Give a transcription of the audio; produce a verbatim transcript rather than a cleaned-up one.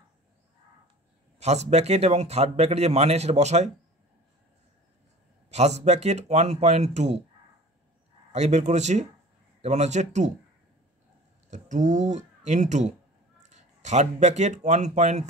First bracket এবং third bracket যে মানে সেটা বসায় first bracket one point two আগে বের করেছি এবার হচ্ছে two two into third bracket one point.